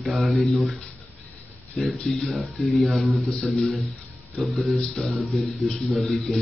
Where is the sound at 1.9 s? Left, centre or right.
Centre.